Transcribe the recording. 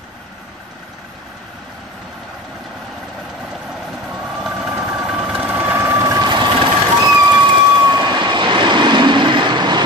(no speech)